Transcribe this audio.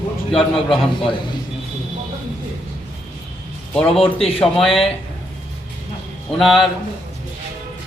জন্মগ্রহণ করেন। পরবর্তী সময়ে ওনার।